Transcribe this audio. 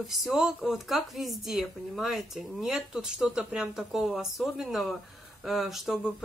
Все вот как везде, понимаете? Нет тут что-то прям такого особенного, чтобы.